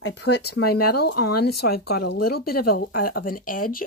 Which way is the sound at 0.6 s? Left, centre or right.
Left.